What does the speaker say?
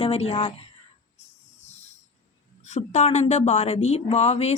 யார்? சுத்தானந்த பாரதி, வ. வே.